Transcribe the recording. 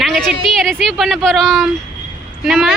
நாங்கள் சித்தியை ரிசீவ் பண்ண போகிறோம். என்னம்மா?